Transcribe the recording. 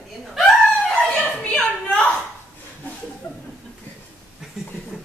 ¡Ay, Dios mío, no!